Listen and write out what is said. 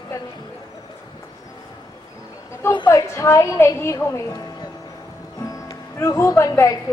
तुम परछाई नहीं हो मेरी, रूह बन बैठे।